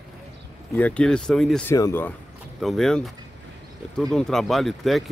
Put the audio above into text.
E aqui eles estão iniciando, ó. Estão vendo? É todo um trabalho técnico.